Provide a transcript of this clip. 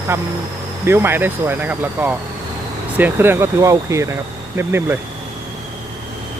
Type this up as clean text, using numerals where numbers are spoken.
ทำบิ้วใหม่ได้สวยนะครับ แล้วก็ เสียงเครื่องก็ถือว่าโอเคนะครับ นิ่มๆเลย